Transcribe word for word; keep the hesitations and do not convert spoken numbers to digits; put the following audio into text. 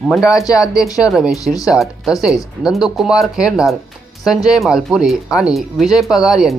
मंडळाचे अध्यक्ष रमेश शिरसाट तसेच नंदकुमार खैरनार, संजय मालपुरे आणि विजय पगार यांनी.